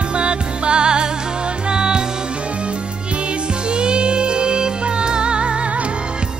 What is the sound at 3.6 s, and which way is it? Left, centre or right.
Music, right.